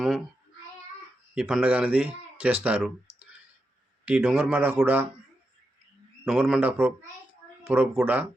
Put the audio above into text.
ఈ పండుగ అనేది చేస్తారు. ఈ డొంగరమండ కూడా, డొంగరమండ పురబ్ కూడా.